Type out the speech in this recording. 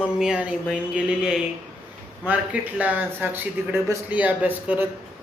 Mummy आणि बहीण गेलेली आहे मार्केटला. साक्षी तिकडे बसली अभ्यास करत.